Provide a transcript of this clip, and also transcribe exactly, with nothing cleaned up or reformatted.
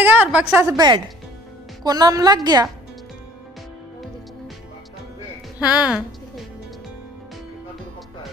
और बक्सा से बेड कोना में लग गया। हाँ।